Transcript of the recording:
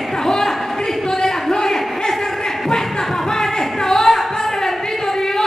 Esta hora, Cristo de la gloria, esa respuesta, papá, en esta hora, Padre bendito Dios.